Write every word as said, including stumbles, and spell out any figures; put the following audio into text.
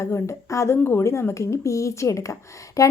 ഭാഗമുണ്ട്, അതും കൂടി നമുക്കിങ്ങ് പീച്ചെടുക്കാം.